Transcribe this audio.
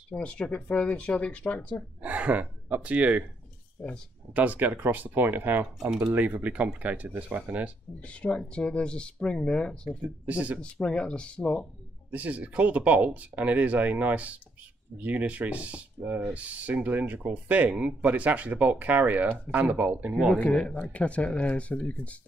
Do you want to strip it further and show the extractor? Up to you. Yes. It does get across the point of how unbelievably complicated this weapon is. Extractor, there's a spring there, so if you lift the spring out of the slot. This is called the bolt, and it is a nice unitary cylindrical thing, but it's actually the bolt carrier and the bolt in one, isn't it? Look at it, that cut out there so that you can